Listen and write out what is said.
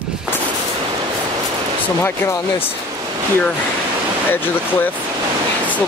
So I'm hiking on this here edge of the cliff. It's a little